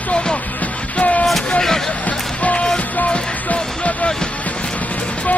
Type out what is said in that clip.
Natuurlik.